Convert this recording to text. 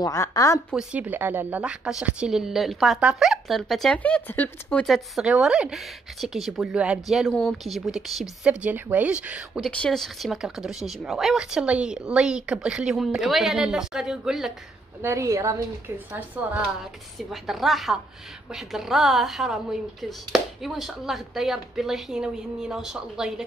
Impossible. لا لا، لحقاش أختي الفطافيط الفتافيت الفتفوتات الصغيورين أختي كيجيبوا اللعاب ديالهم، كيجيبوا داكشي بزاف ديال الحوايج، وداكشي علاش أختي ما كنقدروش نجمعوا. ايوا أختي الله يخليهم لنا. ايوا يا لاله اش غادي نقول لك ناري، راه ما يمكنش، عرفتو راه كتحسي بواحد الراحة، واحد الراحة راه ما يمكنش. ايوا ان شاء الله غدا يا ربي الله يحيينا ويهنينا ان شاء الله الا.